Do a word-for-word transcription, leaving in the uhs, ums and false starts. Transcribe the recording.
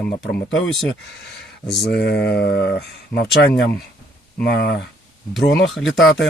На Прометеусі, з е, навчанням на дронах літати.